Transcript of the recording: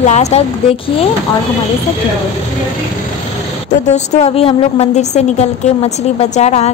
Last तक देखिए और हमारे साथ जुड़िए। तो दोस्तों अभी हम लोग मंदिर से निकल के मछली बाजार आ